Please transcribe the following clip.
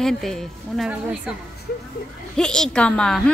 Gente, una vez así. Jícama.